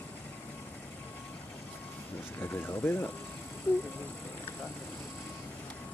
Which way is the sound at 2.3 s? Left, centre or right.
Left.